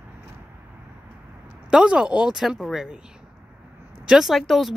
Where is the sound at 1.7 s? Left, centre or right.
Centre.